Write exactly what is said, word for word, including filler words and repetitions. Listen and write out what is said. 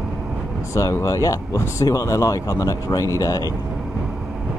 So uh, yeah, we'll see what they're like on the next rainy day.